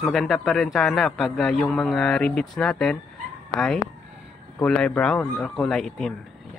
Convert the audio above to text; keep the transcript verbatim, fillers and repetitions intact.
Maganda pa rin sana pag uh, yung mga rivets natin ay kulay brown or kulay itim.